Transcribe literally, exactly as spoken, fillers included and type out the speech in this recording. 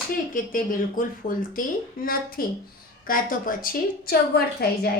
છે કે તે બિલકુલ ફૂલતી નથી, કાં તો પછી ચવડ થઈ જાય.